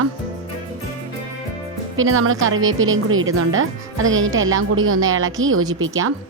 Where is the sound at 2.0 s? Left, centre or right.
Right.